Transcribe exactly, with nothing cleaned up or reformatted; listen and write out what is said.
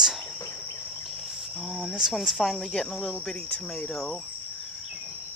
Oh, and this one's finally getting a little bitty tomato.